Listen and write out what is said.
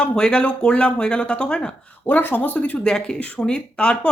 হয়ে গেল, করলাম, হয়ে গেল, তা তো হয় না। ওরা সমস্ত কিছু দেখে শোনে, তারপর।